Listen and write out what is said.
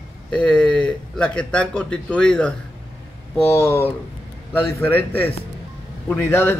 Las que están constituidas por las diferentes unidades.